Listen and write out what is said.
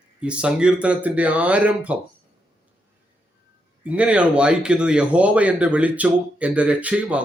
ഈ സങ്കീർത്തനത്തിന്റെ ആരംഭം ഇങ്ങനെയാണ് വായിക്കുന്നത്: യഹോവ എന്റെ വെളിച്ചവും എന്റെ രക്ഷയുമാകുന്നു.